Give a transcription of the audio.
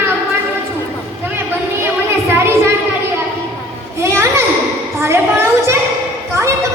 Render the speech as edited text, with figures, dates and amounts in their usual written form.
આવવાનો છું. તમે બંનેએ મને સારી જાણકારી આપી. હે આનંદ, તારે પણ આવું છે? કાલે.